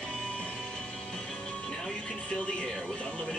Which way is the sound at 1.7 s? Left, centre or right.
Centre.